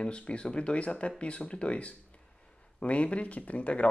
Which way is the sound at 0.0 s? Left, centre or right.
Left.